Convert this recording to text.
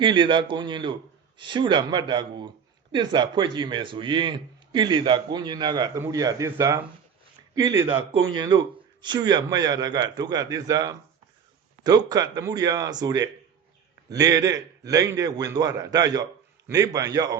ကိလေသာကုန်ခြင်းလို့ရှုတာမှတ်တာကိုသစ္စာဖွဲ့ကြည့်မယ်ဆိုရင်ကိလေသာကုန်ခြင်းနာကသမုဒယသစ္စာကိလေသာကုန်ခြင်းလို့ရှုရမှတ်ရတာကဒုက္ခသစ္စာဒုက္ခသမုဒယဆိုတဲ့လေတဲ့လိုင်းတဲ့ဝင်သွားတာဒါကြောင့်နိဗ္ဗာန်ရောက်အောင်။